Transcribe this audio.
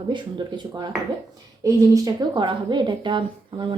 হবে, সুন্দর কিছু করা হবে। এই জিনিসটাকেও করা হবে। এটা একটা আমার মনে।